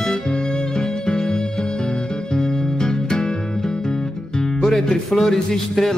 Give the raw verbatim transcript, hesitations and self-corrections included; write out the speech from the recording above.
Por entre flores e estrelas.